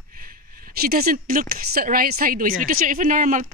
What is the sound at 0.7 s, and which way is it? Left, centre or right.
Speech, right.